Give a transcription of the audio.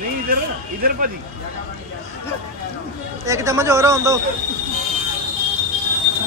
नहीं, इधर इधर भाजी। एक चम्मच और होन दो।